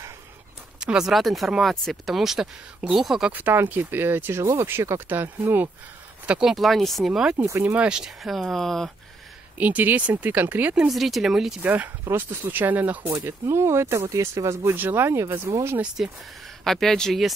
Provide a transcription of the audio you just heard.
возврат информации, потому что глухо, как в танке, тяжело вообще как-то, ну, в таком плане снимать, не понимаешь, интересен ты конкретным зрителям или тебя просто случайно находят. Ну, это вот если у вас будет желание, возможности. Опять же, если